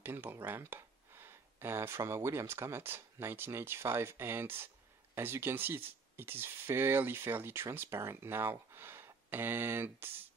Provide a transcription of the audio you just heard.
Pinball ramp from a Williams Comet, 1985, and as you can see, it is fairly transparent now, and